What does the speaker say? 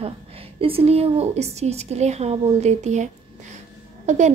इसलिए वो इस चीज़ के लिए हाँ बोल देती है। अगर।